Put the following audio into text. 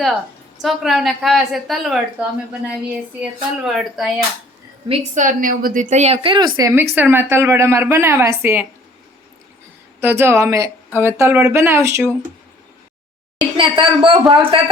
છોકરાઓને ખાવા છે તલવડ, તો અમે બનાવીએ છીએ તલવડ. તો અહીંયા મિક્સર ને એવું બધું તૈયાર કર્યું છે. મિક્સરમાં તલવડ અમારે બનાવવા છે. તો જો અમે હવે તલવડ બનાવશું. ને તલ બહુ ભાવતા.